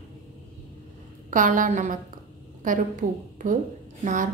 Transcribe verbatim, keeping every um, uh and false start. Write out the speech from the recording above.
காலா நமக் கருப்பு உப்பு, நார்மல்.